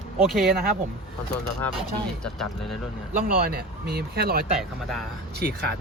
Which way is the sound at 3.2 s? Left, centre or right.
Right.